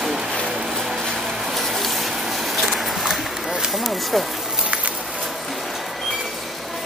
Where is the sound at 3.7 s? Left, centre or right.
Centre.